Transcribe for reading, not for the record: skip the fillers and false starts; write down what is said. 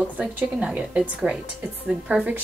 Looks like chicken nugget. It's great. It's the perfect